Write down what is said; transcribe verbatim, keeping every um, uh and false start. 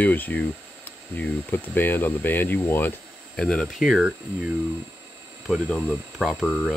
Do is you, you put the band on the band you want, and then up here you put it on the proper